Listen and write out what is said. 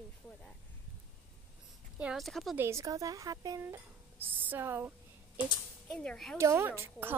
Before that. Yeah, it was a couple days ago that happened. So if And their houses don't are horrible.